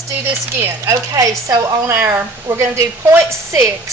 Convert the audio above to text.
Do this again. Okay, so on our, we're going to do 0.6.